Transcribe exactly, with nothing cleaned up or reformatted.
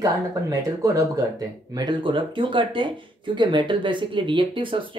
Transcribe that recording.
कारण अपन मेटल को रब करते हैं। मेटल को रब क्यों करते हैं? क्योंकि metal basically reactive substance.